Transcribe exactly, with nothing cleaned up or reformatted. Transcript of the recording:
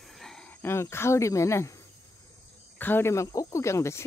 어, 가을이면은 가을이면 꽃 구경도.